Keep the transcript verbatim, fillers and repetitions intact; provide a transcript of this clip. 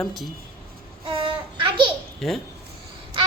নাম কি? আগে। হ্যাঁ।